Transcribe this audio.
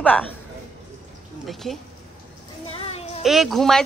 বা দেখি এ ঘুমায়।